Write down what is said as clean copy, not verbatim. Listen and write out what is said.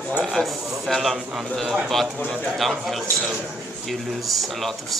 I fell on the bottom of the downhill, so you lose a lot of